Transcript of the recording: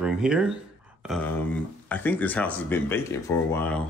Room here. I think this house has been vacant for a while.